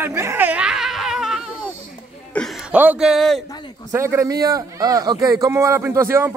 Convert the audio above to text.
Ok, se cremía. Ah, ok, ¿cómo va la puntuación?